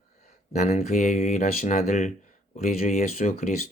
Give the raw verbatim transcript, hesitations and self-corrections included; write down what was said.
나는 그의 유일하신 아들 우리 주 예수 그리스도.